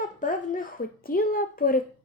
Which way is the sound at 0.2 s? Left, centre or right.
Left.